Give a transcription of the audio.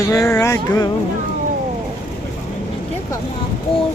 Where I go. Dia gak mau aku.